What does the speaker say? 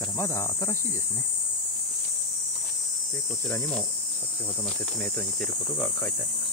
からまだ新しいですね。で、こちらにも先ほどの説明と似ていることが書いてあります。